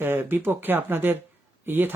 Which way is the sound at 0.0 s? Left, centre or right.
Right.